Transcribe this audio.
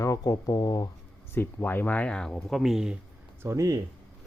แล้วก็ GoPro 10 ไหวไหมผมก็มี Sony